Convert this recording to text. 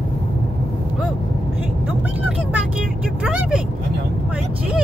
Oh, hey, don't be looking back. You're driving. I know. My gee.